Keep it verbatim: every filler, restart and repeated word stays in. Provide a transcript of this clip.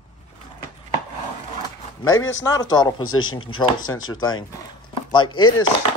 Maybe it's not a throttle position control sensor thing. Like, it is.